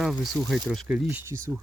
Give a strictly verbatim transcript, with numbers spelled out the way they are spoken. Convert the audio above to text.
Trawy suchej, troszkę liści suchych.